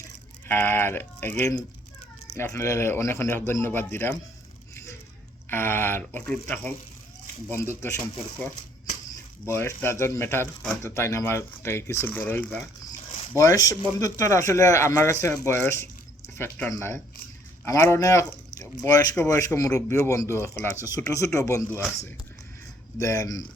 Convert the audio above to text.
আর again আপনারারে অনেক অনেক ধন্যবাদ দিরাম। আর অটুট থাকুক বন্ধুত্ব সম্পর্ক, বয়স ডাজন্ট ম্যাটার, হয়তো তাইন আমার থাকি কিছু বড় অইবা। বয়স বন্ধুত্বর আসলে আমার কাছে বয়স ফ্যাক্টর নায়। আমার অনেক বয়স্ক বয়স্ক মুরব্বীও বন্ধু অকল আছে, ছোট ছোট বন্ধু আছে। দেন।